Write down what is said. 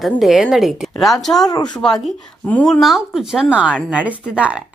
ದಂಧೆ ನಡೆಯುತ್ತಿದೆ. ರಾಜಾರೋಷವಾಗಿ ಮೂರ್ನಾಲ್ಕು ಜನ ನಡೆಸುತ್ತಿದ್ದಾರೆ.